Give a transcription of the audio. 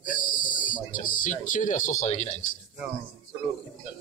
じゃあ水中では操作できないんですね。うん。それを。